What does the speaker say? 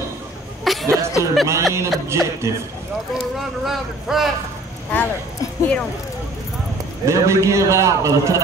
That's their main objective. Y'all gonna run around the track? Tyler, get 'em. They'll be give out by the time.